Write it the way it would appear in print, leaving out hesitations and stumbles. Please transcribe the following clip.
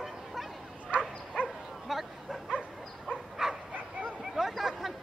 Mark. Go, come.